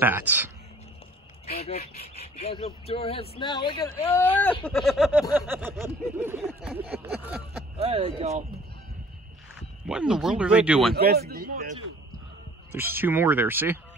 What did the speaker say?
That. Back up to our heads now. Look at it. There they go. What in the world are they doing? There's two more there, see?